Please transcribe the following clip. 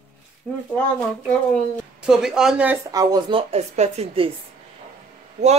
To be honest, I was not expecting this. What?